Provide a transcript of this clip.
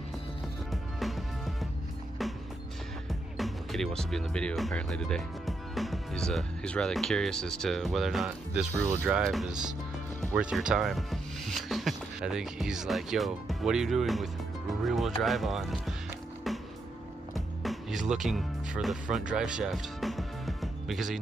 Kitty wants to be in the video apparently today. He's rather curious as to whether or not this rear-wheel drive is worth your time. I think he's like, yo, what are you doing with rear-wheel drive on? He's looking for the front drive shaft because he